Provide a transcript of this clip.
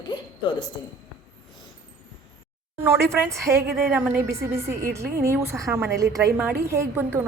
ತೋರಿಸ್ತೀನಿ. ನೋಡಿ ಫ್ರೆಂಡ್ಸ್, ಹೇಗಿದೆ ನಮ್ಮನೆ ಬಿಸಿ ಬಿಸಿ ಇಡ್ಲಿ. ನೀವು ಸಹ ಮನೇಲಿ ಟ್ರೈ ಮಾಡಿ ಹೇಗೆ ಬಂತು.